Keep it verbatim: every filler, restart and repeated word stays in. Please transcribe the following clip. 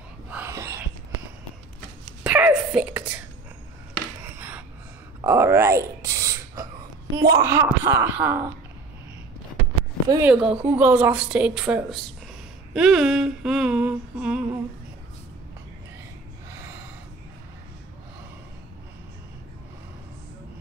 Perfect. All right. Wahahaha. Here you go. Who goes off stage first? Mm-hmm. Mm-hmm.